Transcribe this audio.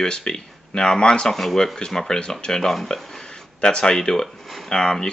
USB. Now mine's not going to work because my printer's not turned on, but that's how you do it. You